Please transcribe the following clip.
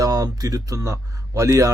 തിരുത്തുന്ന വലിയ.